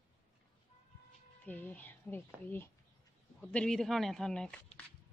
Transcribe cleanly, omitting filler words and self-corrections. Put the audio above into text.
تے دیکھو جی، ادھر وی دکھاؤنے آ تہانوں اک۔